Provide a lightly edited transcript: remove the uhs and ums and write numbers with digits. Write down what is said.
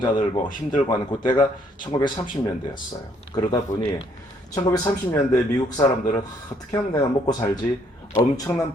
뭐 힘들고 하는 그때가 1930년대였어요. 그러다 보니 1930년대 미국 사람들은 어떻게 하면 내가 먹고 살지? 엄청난